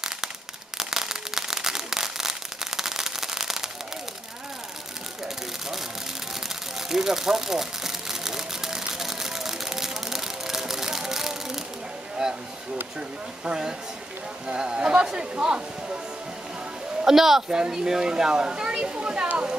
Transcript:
You got good color. Do the purple. That was a little tribute to Prince. How much did it cost? Enough. $10 million. $34.